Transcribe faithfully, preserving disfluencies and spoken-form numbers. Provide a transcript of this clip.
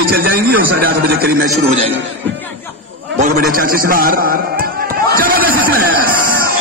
चल जाएंगी और साढ़े आठ बजे करीब मैच शुरू हो जाएगा। बहुत बढ़िया चांस इस बार, जबरदस्त स्मैश।